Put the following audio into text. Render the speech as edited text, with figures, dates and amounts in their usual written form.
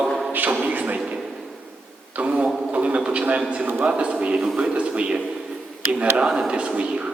Що міг знайти. Тому, коли ми починаємо цінувати своє, любити своє і не ранити своїх,